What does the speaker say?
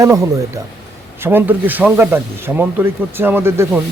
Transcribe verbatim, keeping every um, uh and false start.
কেন হলো এটা? সামান্তরিকের সংজ্ঞাটা কি? সামান্তরিক হচ্ছে আমাদের দেখুন।